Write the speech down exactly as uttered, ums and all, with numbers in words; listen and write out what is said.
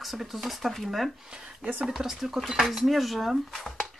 Sobie to zostawimy. Ja sobie teraz tylko tutaj zmierzę.